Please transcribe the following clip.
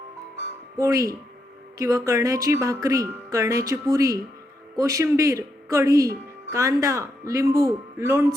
पोळी किंवा कळण्याची भाकरी, कळण्याची पुरी, कोशिंबीर, कढी, कांदा, लिंबू, लोणचं.